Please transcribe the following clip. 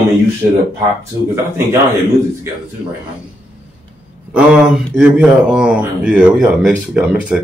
And you should have popped too, because I think y'all had music together too, right, Mikey? Yeah, we had a mixtape.